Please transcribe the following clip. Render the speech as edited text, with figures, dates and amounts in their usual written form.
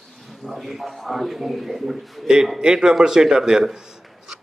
Eight member state are there.